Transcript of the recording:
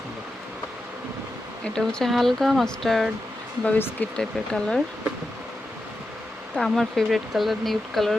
এটা হচ্ছে হালকা মাস্টার্ড বা বিস্কিট টাইপের কালার। তো আমার favourite colour nude colour.